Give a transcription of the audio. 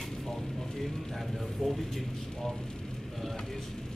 Of him and the four digits of his.